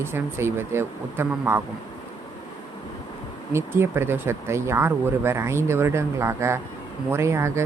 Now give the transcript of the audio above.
தரிசனம் செய்வது உத்தமமாகும். நித்திய பிரதோஷத்தை யார் ஒருவர் 5 வருடங்களாக முறையாக